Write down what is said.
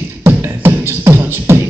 Just touch me.